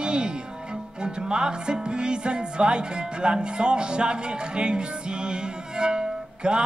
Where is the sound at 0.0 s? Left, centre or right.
Right.